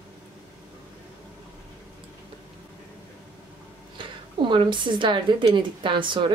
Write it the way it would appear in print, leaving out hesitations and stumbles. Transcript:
Umarım sizler de denedikten sonra